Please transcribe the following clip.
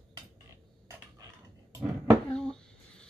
No.